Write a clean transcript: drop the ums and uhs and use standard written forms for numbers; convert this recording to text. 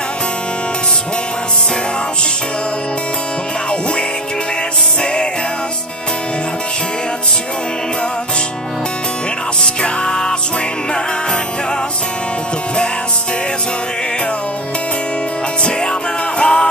I sew myself shut, but my weakness is that I care too much. And our scars remind us that the past is real. I tear my heart.